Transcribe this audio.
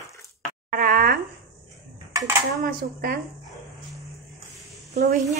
Sekarang kita masukkan kluwihnya.